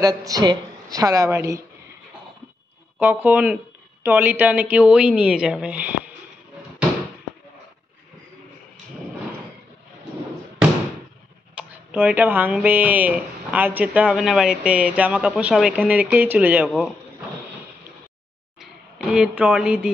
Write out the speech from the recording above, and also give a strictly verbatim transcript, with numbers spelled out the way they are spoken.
বেড়াচ্ছে সারা বাড়ি, কখন ট্রলিটা নাকি ওই নিয়ে যাবে। ট্রলিটা ভাঙবে, আর যেতে হবে না বাড়িতে, জামা কাপড় সব এখানে রেখেই চলে যাব। এই ট্রলি দিয়ে।